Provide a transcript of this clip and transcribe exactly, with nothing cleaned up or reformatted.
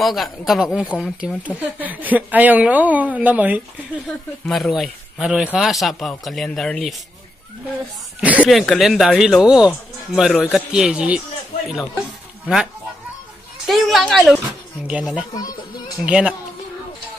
Ka ka bak um kom ti man tu ayong lo lama hi maroi maroi kha sa pau calendar leaf pian calendar hi lo maroi ka tie ji lo nga Cái yung lang ai lo. Ngen le ngen.